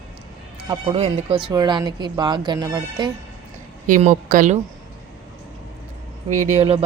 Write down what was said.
అప్పుడు ఎందుకో చూడడానికి బాగా కనబడితే ఈ మొక్కలు వీడియోలో.